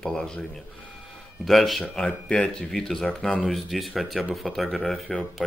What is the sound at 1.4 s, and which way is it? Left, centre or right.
Speech, centre.